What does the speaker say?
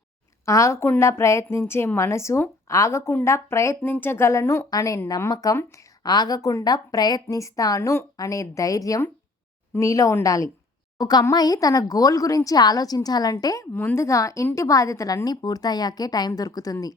ఆగకుండా ప్రయత్నించే మనసు, ఆగకుండా ప్రయత్నించగలను అనే నమ్మకం, ఆగకుండా ప్రయత్నిస్తాను అనే ధైర్యం నీలో ఉండాలి. ఒక అమ్మాయి తన గోల్ గురించి ఆలోచించాలంటే ముందుగా ఇంటి బాధ్యతలన్నీ పూర్తయ్యాకే టైం దొరుకుతుంది.